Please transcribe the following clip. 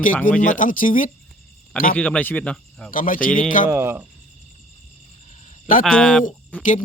เก็บเงินมาทั้งชีวิต อันนี้คือกำไรชีวิตเนาะ กำไรชีวิตครับ ตาตูเก็บ